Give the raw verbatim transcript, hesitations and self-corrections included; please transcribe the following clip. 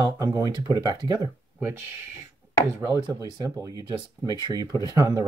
I'm going to put it back together, which is relatively simple. You just make sure you put it on the